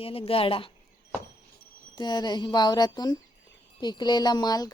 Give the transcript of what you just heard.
गाडा. तर वावरातून पिकलेला माल.